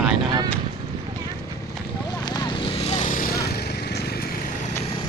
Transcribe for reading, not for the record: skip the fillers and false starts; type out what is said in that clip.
ายนะครับ